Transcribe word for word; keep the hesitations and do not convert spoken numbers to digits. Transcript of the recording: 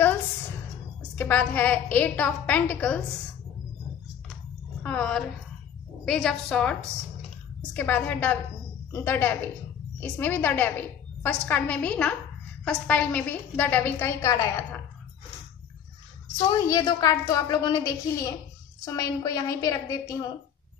उसके बाद है eight of pentacles और page of swords, उसके बाद है the devil. इसमें भी the devil, first card में भी ना, फर्स्ट पाइल में भी the devil का ही कार्ड आया था। सो, ये दो कार्ड तो आप लोगों ने देख ही लिए। सो, मैं इनको यहीं पे रख देती हूँ।